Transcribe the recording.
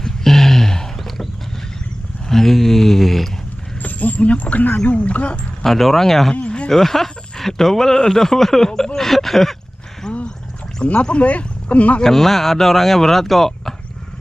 Oh, punya aku kena juga. Ada orangnya. Iya. Double, double. Double. Kena apa enggak ya? Kena kan? Kena, ada orangnya berat kok.